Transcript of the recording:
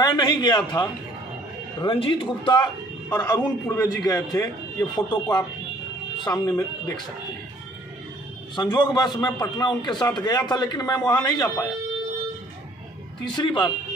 मैं नहीं गया था, रंजीत गुप्ता और अरुण पूर्वे जी गए थे। ये फोटो को आप सामने में देख सकते हैं। संजोगवश मैं पटना उनके साथ गया था, लेकिन मैं वहाँ नहीं जा पाया। तीसरी बात,